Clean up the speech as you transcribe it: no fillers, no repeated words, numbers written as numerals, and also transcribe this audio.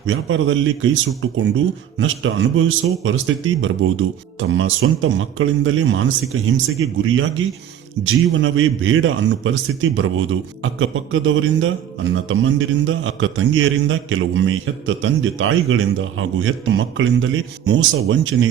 ವ್ಯಾಪಾರದಲ್ಲಿ ಕೈ ಸುಟ್ಟುಕೊಂಡು ನಷ್ಟ ಅನುಭವಿಸೋ ಪರಿಸ್ಥಿತಿ ಬರಬಹುದು. ತಮ್ಮ ಸ್ವಂತ ಮಕ್ಕಳಿಂದಲೇ ಮಾನಸಿಕ ಹಿಂಸೆಗೆ ಗುರಿಯಾಗಿ ಜೀವನವೇ ಬೇಡ ಅನ್ನೋ ಪರಿಸ್ಥಿತಿ ಬರಬಹುದು. ಅಕ್ಕಪಕ್ಕದವರಿಂದ, ಅಣ್ಣ ತಮ್ಮಂದಿರಿಂದ, ಅಕ್ಕ ತಂಗಿಯರಿಂದ, ಕೆಲವೊಮ್ಮೆ ಹೆತ್ತ ತಂದೆ ತಾಯಿಗಳಿಂದ ಹಾಗೂ ಹೆತ್ತ ಮಕ್ಕಳಿಂದಲೇ ಮೋಸ, ವಂಚನೆ.